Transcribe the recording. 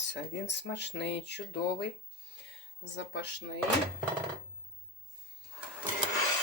Він смачний, чудовий, запашний.